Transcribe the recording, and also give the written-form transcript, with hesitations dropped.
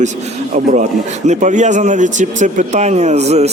Обратно. Не пов'язано ли це питання з